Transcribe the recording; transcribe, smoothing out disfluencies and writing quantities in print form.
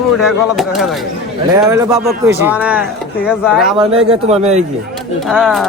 উঠে গলা ধরে থাকে। মেয়ে হইলে বাবা কইছি। মানে ঠিক আছে। আমার মেয়েকে তোমার মেয়ে কি? হ্যাঁ।